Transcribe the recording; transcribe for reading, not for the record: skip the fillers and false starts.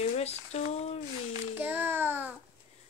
Hear a story. No.